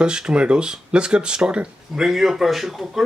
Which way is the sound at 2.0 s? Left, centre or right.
Centre.